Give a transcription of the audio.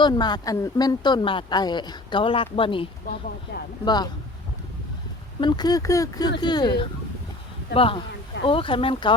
ต้นหมากอันแม่นต้นหมากไอ้เกาลักบ่นี่ บ่ บ่จ้ะ บ่ มันคือ บ่ โอ้ คันแม่นเกา